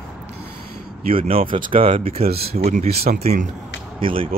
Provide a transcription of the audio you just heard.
You would know if it's God because it wouldn't be something illegal.